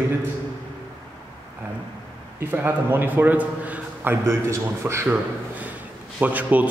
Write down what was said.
And if I had the money for it, I buy this one for sure. Watchbot